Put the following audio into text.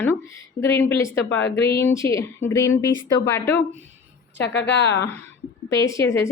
Green పీస్తో పాటు చక్కగా paste చేసేసి.